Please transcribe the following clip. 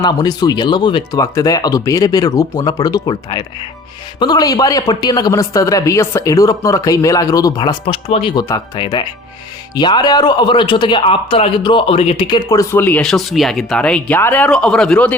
ಮುನಿಸು ಎಲ್ಲವೂ ವ್ಯಕ್ತವಾಗ್ತಿದೆ. ಅದು ಬೇರೆ ಬೇರೆ ರೂಪವನ್ನು ಪಡೆದುಕೊಳ್ತಾ ಇದೆ. ಬಂಧುಗಳೇ, ಈ ಬಾರಿಯ ಪಟ್ಟಿಯನ್ನು ಗಮನಿಸ್ತಾ ಇದ್ರೆ BS ಯಡಿಯೂರಪ್ಪನವರ ಕೈ ಮೇಲಾಗಿರೋದು ಬಹಳ ಸ್ಪಷ್ಟವಾಗಿ ಗೊತ್ತಾಗ್ತಾ ಇದೆ. ಯಾರ್ಯಾರು ಅವರ ಜೊತೆಗೆ ಆಪ್ತರಾಗಿದ್ರೋ ಅವರಿಗೆ ಟಿಕೆಟ್ ಕೊಡಿಸುವಲ್ಲಿ ಯಶಸ್ವಿಯಾಗಿದ್ದಾರೆ. ಯಾರ್ಯಾರು ಅವರ ವಿರೋಧಿ.